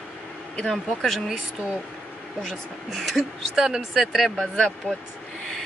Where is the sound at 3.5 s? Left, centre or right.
Centre.